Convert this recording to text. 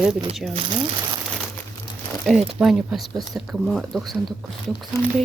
Bileceğim. Evet, banyo paspas takımı 99.95.